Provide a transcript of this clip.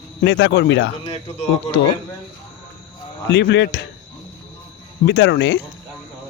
নেতাকর্মীরা। উক্ত লিফলেট বিতরণে।